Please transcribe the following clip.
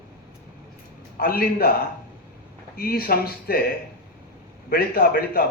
ಅಲ್ಲಿಂದ ಈ ಸಂಸ್ಥೆ ಬೆಳೀತಾ ಬೆಳೀತಾ.